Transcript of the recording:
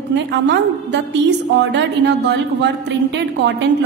Among the piece ordered in a bulk were printed cotton.